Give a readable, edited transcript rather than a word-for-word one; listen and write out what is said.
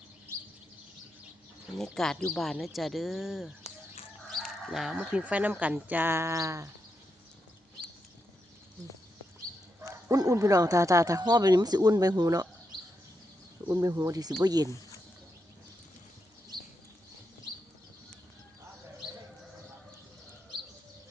บรรยากาศอยู่บ้านนะจ้าเด้อ หนาวมาผิงไฟนำกันจ้า อุ่นๆ พี่น้อง ถ้าห่อแบบนี้มันสิอุ่นใบหูเนาะ อุ่นใบหูที่สิบ่เย็น